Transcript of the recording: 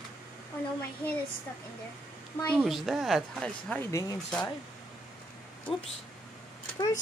Oh no, my hand is stuck in there. Who's that? Is hiding inside? Oops.